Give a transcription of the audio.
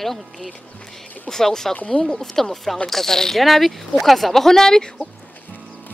Rero nkubwire, ushobora gushaka umuhungu ufite amafaranga bikazarangira nabi, ukazabaho nabi.